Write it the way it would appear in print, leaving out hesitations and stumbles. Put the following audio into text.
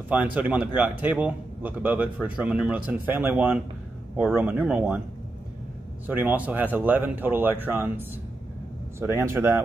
To find sodium on the periodic table, look above it for its Roman numeral. It's in family 1 or Roman numeral 1. Sodium also has 11 total electrons. So to answer that,